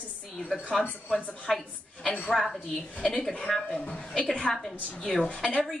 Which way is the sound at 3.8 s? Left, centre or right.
Left.